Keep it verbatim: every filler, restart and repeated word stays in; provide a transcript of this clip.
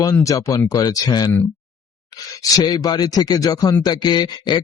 যাপন করেছেন। সেই বাড়ি থেকে যখন তাকে এক